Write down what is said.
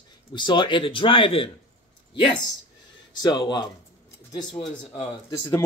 We saw it at a drive-in. Yes! So, this is the